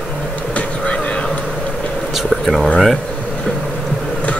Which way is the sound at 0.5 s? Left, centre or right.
Left.